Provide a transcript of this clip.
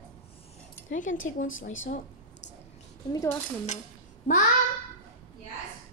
Then I can take one slice out. Let me go ask my mom. Mom! Yes?